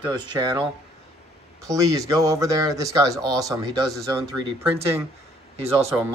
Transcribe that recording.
Channel. Please go over there. This guy's awesome. He does his own 3D printing. He's also a